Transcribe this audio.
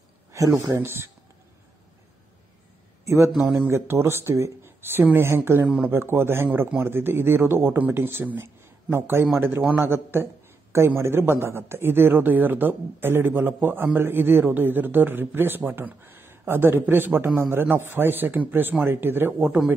Hello friends, ಇವತ್ತು ನಾವು ನಿಮಗೆ ತೋರಿಸ್ತೀವಿ ಚಿಮ್ನಿ ಹೆಂಗೆ ಕ್ಲೀನ್ ಮಾಡಬೇಕು, ಅದು ಹೆಂಗೆ ವರ್ಕ್ ಮಾಡ್ತಿದ್ದೆ. ಇದು ಇರೋದು ಆಟೋಮೆಟಿಕ್ ಚಿಮ್ನಿ. ನಾವು ಕೈ ಮಾಡಿದರೆ ಆನ್ ಆಗುತ್ತೆ, ಕೈ ಮಾಡಿದರೆ ಬಂದಾಗುತ್ತೆ. ಇದು ಇರೋದು ಇದರದ್ದು LED bulb. ಆಮೇಲೆ ಇದು ಇರೋದು ಇದರದ್ದು ರಿಪ್ರೆಸ್ ಬಟನ್. ಅದು ರಿಪ್ರೆಸ್ ಬಟನ್ ಅಂದರೆ ನಾವು 5 ಸೆಕೆಂಡ್ ಪ್ರೆಸ್ ಮಾಡಿ ಇಟ್ಟಿದ್ರೆ ಆಟೋಮೆಟಿಕ್.